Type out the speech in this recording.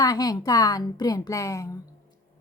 แห่งการเปลี่ยนแปลง